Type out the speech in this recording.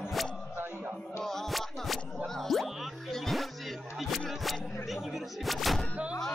息苦しい、息苦しい、息苦しい。